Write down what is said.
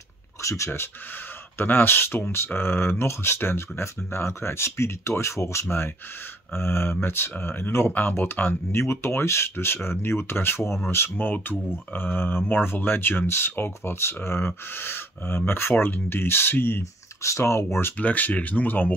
Succes. Daarnaast stond nog een stand, ik ben even de naam kwijt, Speedy Toys volgens mij. Met een enorm aanbod aan nieuwe toys. Dus nieuwe Transformers, Motu, Marvel Legends, ook wat McFarlane DC, Star Wars, Black Series, noem het allemaal.